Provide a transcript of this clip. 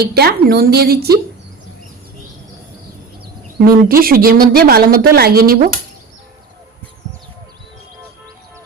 একটা নুন দিয়ে দিচ্ছি। নুনটি সুজির মধ্যে ভালো মতো লাগিয়ে নিব।